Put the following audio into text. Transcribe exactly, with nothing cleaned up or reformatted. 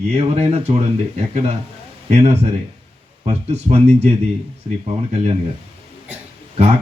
ఎవరైనా చూడండి, ఎక్కడ అయినా సరే ఫస్ట్ స్పందించేది శ్రీ పవన్ కళ్యాణ్ గారు. కాక.